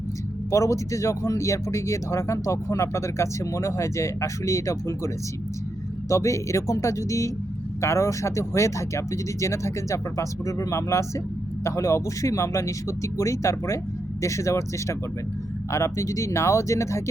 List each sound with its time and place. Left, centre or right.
0.5 s speech: left